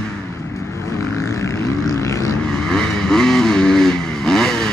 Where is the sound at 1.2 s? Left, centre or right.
Left.